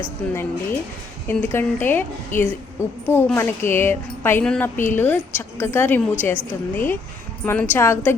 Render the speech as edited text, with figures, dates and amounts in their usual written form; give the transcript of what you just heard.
చేస్తుందండి. ఎందుకంటే ఈ ఉప్పు మనకి పైనున్న పీలు చక్కగా రిమూవ్ చేస్తుంది. మనం చాకుతో.